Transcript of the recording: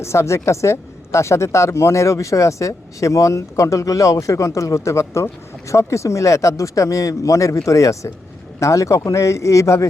Subject আছে, তার সাথে তার মনেরও বিষয় আছে। সে মন কন্ট্রোল করলে অবশ্যই কন্ট্রোল করতে পারতো। সব কিছু মিলায় তার দুষ্টামি মনের ভিতরেই আছে, নাহলে কখনো এইভাবে।